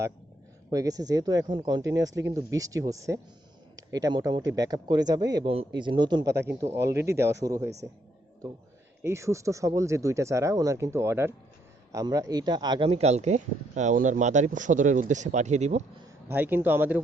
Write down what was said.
হয়ে গেছে, যেহেতু এখন কন্টিনিউয়াসলি কিন্তু বৃষ্টি হচ্ছে, এটা মোটামুটি ব্যাকআপ করে যাবে এবং এই যে নতুন পাতা কিন্তু অলরেডি দেওয়া শুরু হয়েছে। তো এই সুস্থ সবল যে দুইটা চারা ওনার কিন্তু অর্ডার, আমরা এইটা আগামীকালকে ওনার মাদারীপুর সদরের উদ্দেশ্যে পাঠিয়ে দিব। ভাই কিন্তু আমাদের।